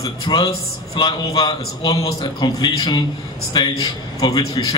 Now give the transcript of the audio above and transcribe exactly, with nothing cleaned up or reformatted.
The twelfth flyover is almost at completion stage, for which we shall.